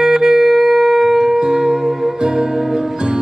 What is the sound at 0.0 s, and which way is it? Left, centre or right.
Music, centre.